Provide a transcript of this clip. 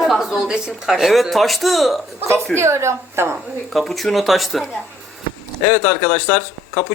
Fazla olduğu için taştı. Evet, taştı. Bunu istiyorum. Tamam. Cappuccino taştı. Hadi. Evet arkadaşlar,